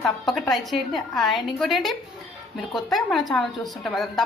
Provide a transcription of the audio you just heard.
తప్పక ట్రై చేయండి. అండ్ ఇంకోటి ఏంటి, మీరు కొత్తగా మన ఛానల్ చూస్తుంటే మాత్రం.